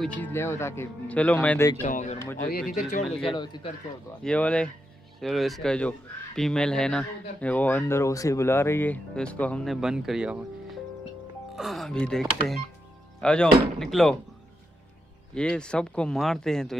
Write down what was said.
कोई चीज़ ले आओ ताकि चलो मैं देखता हूँ अगर मुझे कोई चीज़ मिल गई। ये वाले, चलो इसका जो फीमेल है ना वो अंदर उसे बुला रही है, तो इसको हमने बंद कर दिया हुआ। अभी देखते हैं, आ जाओ निकलो। ये सबको मारते हैं तो।